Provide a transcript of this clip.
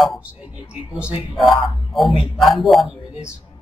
El nitrito seguirá aumentando a niveles.